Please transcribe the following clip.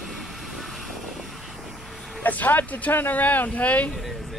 It's hard to turn around, hey? It is.